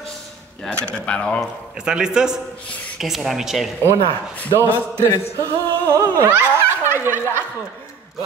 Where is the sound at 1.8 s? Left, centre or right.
Centre.